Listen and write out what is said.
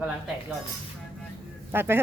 กำลังแตกยอดอยู่ ตัดไปเถอะ.